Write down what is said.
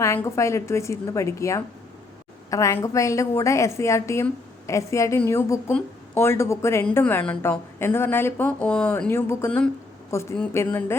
Rank file എടുത്ത് വെച്ചിരുന്ന് പഠിക്കുക. Rank ഫയലിന്റെ കൂടെ SCERTയും SCERT new ബുക്കും ഓൾഡ് ബുക്കും രണ്ടും വേണം കേട്ടോ. എന്ന് പറഞ്ഞാൽ ഇപ്പോൾ ന്യൂ ബുക്കിൽ നിന്നും ക്വസ്റ്റ്യൻ വരുന്നുണ്ട്.